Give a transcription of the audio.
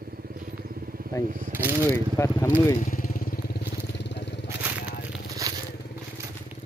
Hoành 60, phát 80.